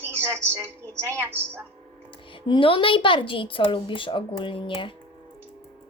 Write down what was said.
Rzeczy? Jedzenia czy co? No najbardziej co lubisz ogólnie?